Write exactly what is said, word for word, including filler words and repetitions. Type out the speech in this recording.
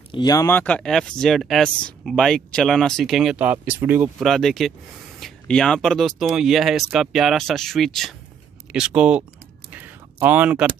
Yamaha का F Z S bike चलाना सीखेंगे, तो आप इस वीडियो को पूरा देखें। यहाँ पर दोस्तों यह है इसका प्यारा सा स्विच, इसको ऑन कर।